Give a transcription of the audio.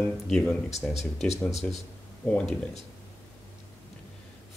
Given extensive distances or delays.